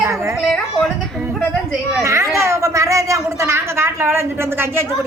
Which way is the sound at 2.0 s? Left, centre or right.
Right.